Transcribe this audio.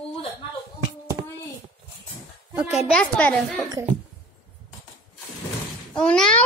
Okay, that's better. Okay. Oh, now.